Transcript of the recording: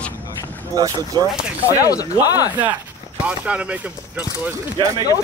What's the jump? Oh, that was a What was that? I was trying to make him jump towards it. You got to make him.